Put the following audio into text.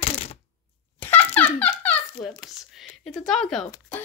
Slips. It's a doggo.